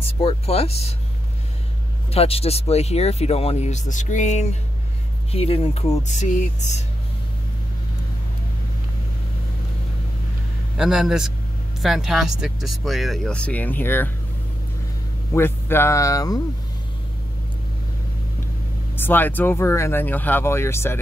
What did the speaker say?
Sport Plus. Touch display here if you don't want to use the screen. Heated and cooled seats. And then this fantastic display that you'll see in here with slides over, and then you'll have all your settings.